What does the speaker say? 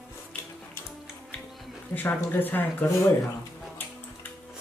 这杀猪这菜搁入味上了。